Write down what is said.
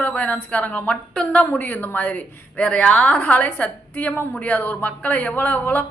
ஃபைனான்ஸ்காரங்களை மட்டும்தான் முடியும் இந்த மாதிரி. வேற யாராலையும் சத்தியமாக முடியாது. ஒரு மக்களை எவ்வளோ எவ்வளோ.